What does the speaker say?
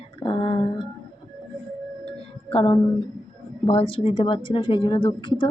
কারণ ভয়েসটা দিতে পারছি না, সেই জন্য দুঃখিত।